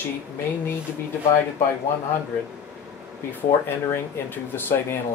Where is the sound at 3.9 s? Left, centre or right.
Left.